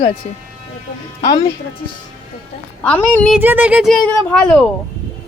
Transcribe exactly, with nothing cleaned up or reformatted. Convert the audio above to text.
আছে। আমি আমি নিজে দেখেছি, এই জন্য ভালো।